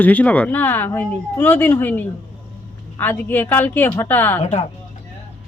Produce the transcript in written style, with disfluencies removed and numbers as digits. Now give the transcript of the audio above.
হয়েছিল আবার? না, হয়নি, কোনোদিন হয়নি। আজকে কালকে হঠাৎ। হঠাৎ।